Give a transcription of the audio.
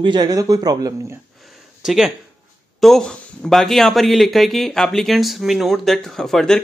भी जाएगा तो कोई प्रॉब्लम नहीं है, ठीक है। तो बाकी यहाँ पर ये लिखा है कि applicants may note that further।